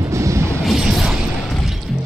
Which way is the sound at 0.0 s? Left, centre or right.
Right.